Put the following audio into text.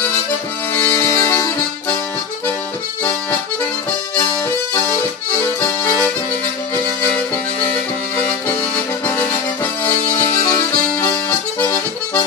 (no speech)